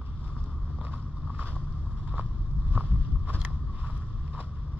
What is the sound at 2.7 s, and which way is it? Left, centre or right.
Boat, right.